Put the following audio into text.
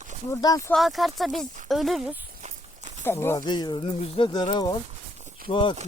Buradan su akarsa biz ölürüz dedi. Bura değil, önümüzde dere var. Su akıyor.